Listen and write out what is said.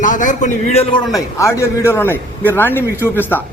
నా దగ్గర కొన్ని వీడియోలు కూడా ఉన్నాయి, ఆడియో వీడియోలు ఉన్నాయి, మీరు రండి మీకు చూపిస్తా.